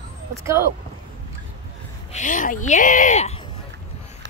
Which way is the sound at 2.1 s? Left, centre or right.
Left.